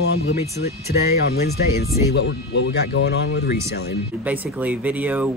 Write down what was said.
Along with me today on Wednesday and see what we got going on with reselling. Basically, video.